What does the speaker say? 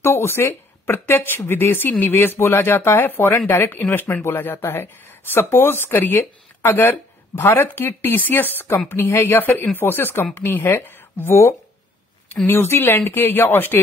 तो उसे प्रत्यक्ष विदेशी निवेश बोला जाता है, foreign direct investment बोला जाता है। सपोज करिए अगर भारत की टीसीएस कंपनी है या फिर इंफोसिस कंपनी है, वो न्यूजीलैंड के या